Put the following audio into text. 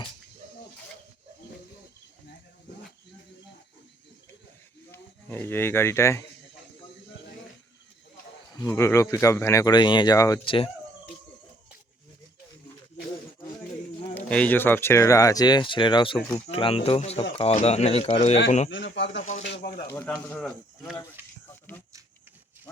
এই যে এই গাড়িটায় Bolero pick up ভ্যানে করে নিয়ে যাওয়া হচ্ছে। এই যে সব ছেলেরা আছে, ছেলেরাও সব খুব ক্লান্ত, সব খাওয়া দাওয়া নেই কারোই এখনো।